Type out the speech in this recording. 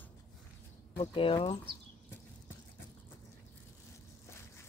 볼게요.